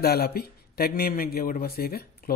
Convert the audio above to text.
දාලා අපි tag name එක ගැහුවට පස්සේ ඒක.